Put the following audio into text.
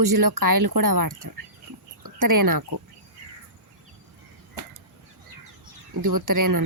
పూజలో కాయలు కూడా వాడతాం. ఉత్తరేనాకు, ఇది ఉత్తరేణ.